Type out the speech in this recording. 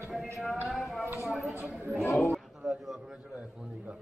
जो आपने चढ़ाए सोने का।